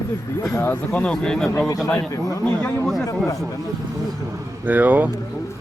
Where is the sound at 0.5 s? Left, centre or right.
Left.